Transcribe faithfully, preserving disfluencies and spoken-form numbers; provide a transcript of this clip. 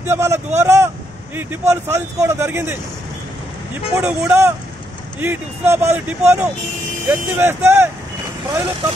ఉద్యమాల ద్వారా ఈ డిపోను సాధించుకోవడం జరిగింది. ఇప్పుడు కూడా ఈ హుస్నాబాద్ డిపోను ఎత్తివేస్తే ప్రజలు.